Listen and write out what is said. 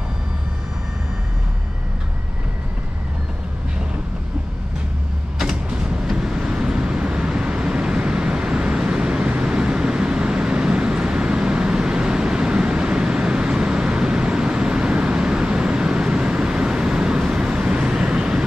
(no speech)